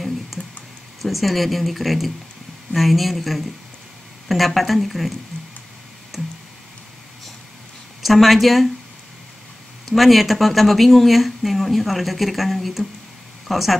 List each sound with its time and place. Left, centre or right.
1.0 s speech: centre
8.0 s speech: centre
9.8 s speech: centre